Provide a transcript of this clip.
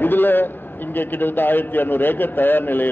இதுல இங்க கிட்டத்தட்ட 1200 ஏக்கர் தயார் நிலையில்.